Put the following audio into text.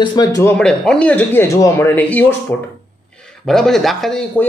દેશમાં જ જોવા મળે, અન્ય જગ્યાએ જોવા મળે નહીં, એ હોટસ્પોટ, બરાબર છે. દાખલા તરીકે કોઈ